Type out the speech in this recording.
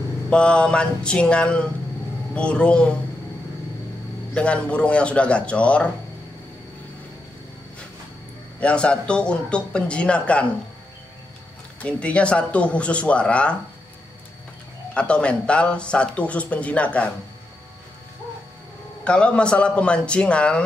Pemancingan burung dengan burung yang sudah gacor. Yang satu untuk penjinakan. Intinya satu khusus suara atau mental, satu khusus penjinakan. Kalau masalah pemancingan,